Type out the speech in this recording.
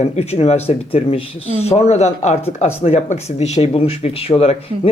Yani 3 üniversite bitirmiş, sonradan artık aslında yapmak istediği şeyi bulmuş bir kişi olarak ne